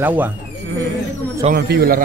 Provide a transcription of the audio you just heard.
Agua. Son anfibios las ranas.